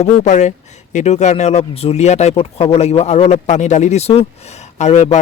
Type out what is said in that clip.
হ'বও পাৰে। এইটোৰ কাৰণে অলপ জুলীয়া টাইপত খুৱাব লাগিব। আৰু অলপ পানী ঢালি দিছোঁ আৰু এবাৰ।